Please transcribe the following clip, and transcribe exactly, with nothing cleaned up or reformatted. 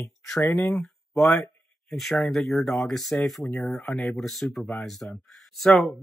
Training, but ensuring that your dog is safe when you're unable to supervise them. So